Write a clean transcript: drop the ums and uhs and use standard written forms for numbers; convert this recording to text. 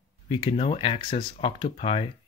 We can now access OctoPi